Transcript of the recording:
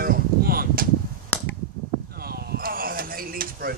1. Oh, the late lead's broken.